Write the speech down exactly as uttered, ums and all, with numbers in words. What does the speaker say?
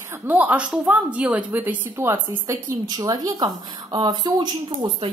Ну, а что вам делать в этой ситуации с таким человеком? Все очень просто.